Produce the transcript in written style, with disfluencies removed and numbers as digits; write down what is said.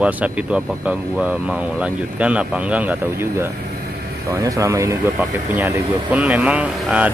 WhatsApp itu apakah gua mau lanjutkan apa enggak, nggak tahu juga. Soalnya selama ini gue pakai punya adik gue pun memang.